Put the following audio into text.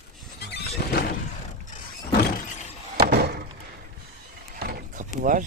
Kapı var.